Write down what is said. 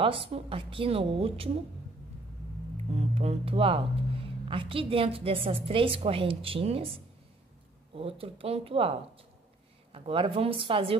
Próximo, aqui no último, um ponto alto. Aqui dentro dessas três correntinhas, outro ponto alto. Agora, vamos fazer.